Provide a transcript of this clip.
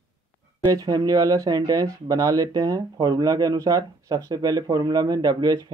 WH family वाला sentence बना लेते हैं फॉर्मूला के अनुसार। सबसे पहले फॉर्मूला में WH।